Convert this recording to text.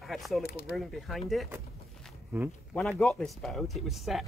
I had so little room behind it. When I got this boat, it was set.